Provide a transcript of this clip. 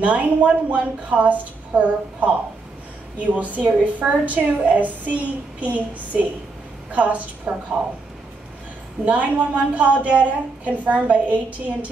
911 cost per call. You will see it referred to as CPC, cost per call. 911 call data confirmed by AT&T.